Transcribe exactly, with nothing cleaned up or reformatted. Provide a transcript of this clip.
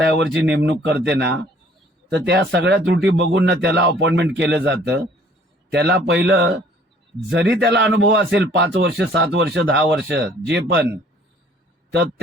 ड्रायव्हरची नेमणूक करते ना, तर त्या सगळ्या त्रुटी बघून ना त्याला अपॉइंटमेंट केलं जातं. त्याला पहिलं जरी त्याला अनुभव असेल पाच वर्ष, सात वर्ष, दहा वर्ष जे पण, तर.